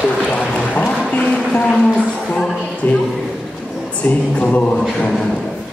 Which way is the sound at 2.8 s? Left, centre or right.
Left.